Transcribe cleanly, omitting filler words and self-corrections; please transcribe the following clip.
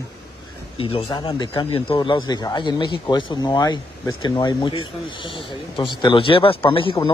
Y los daban de cambio en todos lados. Y dije, ay, en México estos no hay. Ves que no hay muchos. Sí, están escasos allá. Entonces te los llevas para México. No.